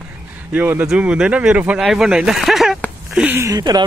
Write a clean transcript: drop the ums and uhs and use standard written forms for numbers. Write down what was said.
योभन्दा जुम हुँदैन, मेरो फोन आइफोन होइन।